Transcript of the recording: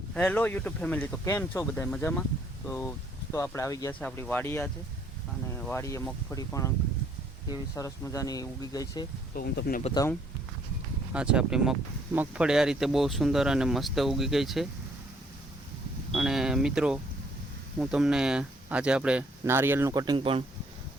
Hello YouTube family, તો કેમ છો બધા મજામાં? તો આપણે આવી ગયા છે આપણી વાડી આજે, અને વાડીએ મગફળી પણ કેવી સરસ મજાની ઉગી ગઈ છે. તો હું તમને બતાવું, આ છે આપણી મગફળી આ રીતે બહુ સુંદર અને મસ્ત ઉગી ગઈ છે. અને મિત્રો, હું તમને આજે આપણે નારિયેલનું કટિંગ પણ